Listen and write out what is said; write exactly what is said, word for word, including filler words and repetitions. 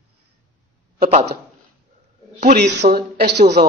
A pata. Por isso, esta ilusão.